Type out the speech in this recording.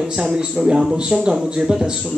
სამინისტრო ამბობს, რომ გამოძიება დასრულებულია.